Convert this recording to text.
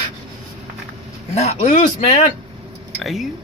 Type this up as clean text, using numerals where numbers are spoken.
Not loose, man. Are you?